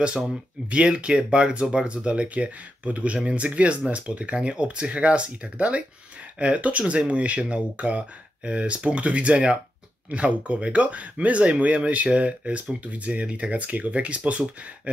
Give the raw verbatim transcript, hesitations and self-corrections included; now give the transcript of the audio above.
Są wielkie, bardzo, bardzo dalekie podróże międzygwiezdne, spotykanie obcych ras i tak dalej. To, czym zajmuje się nauka z punktu widzenia naukowego, my zajmujemy się z punktu widzenia literackiego. W jaki sposób